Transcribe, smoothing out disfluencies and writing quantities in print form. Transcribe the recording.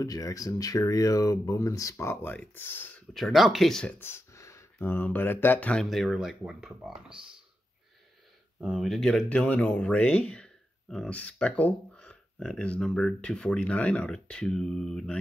Jackson Chourio Bowman Spotlights, which are now case hits. But at that time, they were like one per box. We did get a Dylan O'Ray Speckle. That is numbered 249 out of 299.